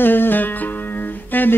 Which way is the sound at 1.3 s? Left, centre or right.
Left.